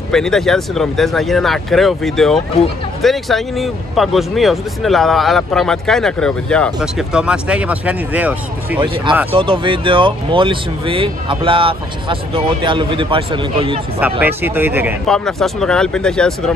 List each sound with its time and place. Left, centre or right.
0.1 s speech: centre
8.7 s speech: centre
13.9 s speech: centre